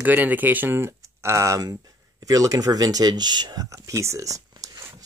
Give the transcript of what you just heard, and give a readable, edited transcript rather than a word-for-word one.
Good indication if you're looking for vintage pieces.